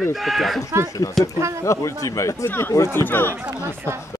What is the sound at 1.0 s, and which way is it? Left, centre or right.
Speech, left.